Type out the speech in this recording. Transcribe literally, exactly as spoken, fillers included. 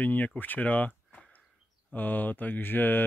Jako včera, uh, takže.